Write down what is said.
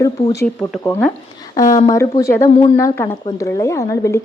பூஜை போட்டுக்கோங்க. மறுபூஜை அதான் 3 நாள் கணக்கு வந்துடும் இல்லையா, அதனால்.